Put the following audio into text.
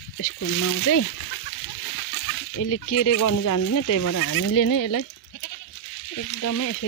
यसको माउ चाहिँ यसले केरे गर्नु जान्दैन, त्यही भएर हामीले नै यसलाई एकदमै यसरी।